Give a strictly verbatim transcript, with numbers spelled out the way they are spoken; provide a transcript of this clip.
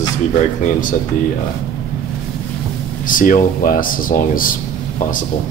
Is to be very clean so that the uh, seal lasts as long as possible.